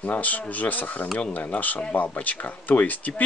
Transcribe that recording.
Наш уже сохраненная наша бабочка. То есть теперь